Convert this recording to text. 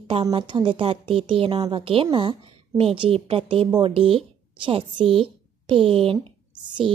ඉතාමත් හොඳ තත්ත්වයේ තියෙනවා වගේම මේ ජීප් රථේ body, chassis, paint,